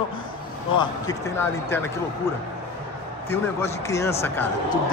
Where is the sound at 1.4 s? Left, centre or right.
Centre.